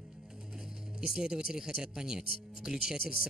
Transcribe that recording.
Исследователи хотят понять, включатель.